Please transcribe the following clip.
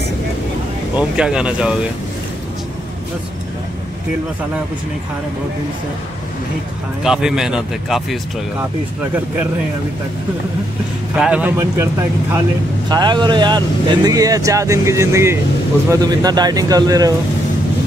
ओम क्या कहना चाहोगे? बस तेल मसाला का कुछ नहीं खा रहे, बहुत दिन से नहीं खाए। काफ़ी मेहनत है, काफ़ी स्ट्रगल कर रहे हैं अभी तक। खाने का मन करता है कि खा ले। खाया करो यार, जिंदगी है 4 दिन की जिंदगी, उसमें तुम इतना डाइटिंग कर ले रहे हो।